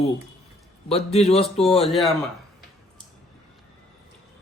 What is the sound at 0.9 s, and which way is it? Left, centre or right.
Speech, centre.